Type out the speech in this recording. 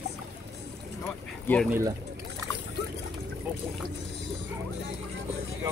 Gear nila.